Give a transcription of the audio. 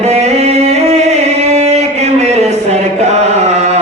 देख मेरे सरकार।